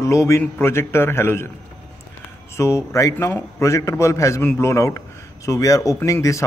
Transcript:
LoBeam projector halogen. So right now projector bulb has been blown out. So we are opening this